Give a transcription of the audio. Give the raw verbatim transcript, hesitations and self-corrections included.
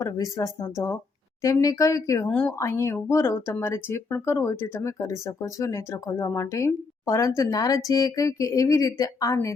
પર વિશ્વાસ નહોતો. તેમણે કહ્યું કે હું અહીંયા ઊભો રહું, તમારે જે પણ કરવું હોય તે તમે કરી શકો છો નેત્ર ખોલવા માટે. પરંતુ નારદજીએ કહ્યું કે એવી રીતે આ.